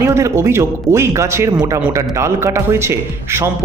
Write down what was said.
স্থানীয়দের অভিযোগ, ওই গাছের মোটা মোটা ডাল কাটা হয়েছে।